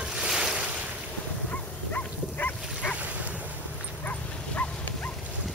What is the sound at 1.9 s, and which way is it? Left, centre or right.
Dog, left.